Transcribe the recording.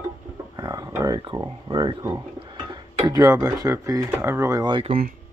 Yeah, very cool, very cool. Good job, XOP. I really like them.